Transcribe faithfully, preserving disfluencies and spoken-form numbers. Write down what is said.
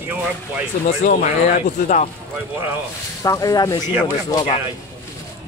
什么时候买 A I 不知道，当 A I 没新闻的时候吧。